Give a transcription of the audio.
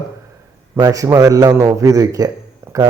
Maximum അതെല്ലാം ഒന്ന് of ചെയ്ത് വെക്കുക.